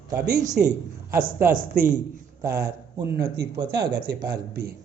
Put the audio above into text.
তবেই সে আস্তে আস্তে তার উন্নতির পথে আগাতে পারবে।